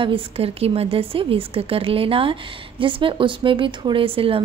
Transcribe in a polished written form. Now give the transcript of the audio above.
whisker की मदद से विस्क कर लेना है, जिसमें उसमें भी थोड़े से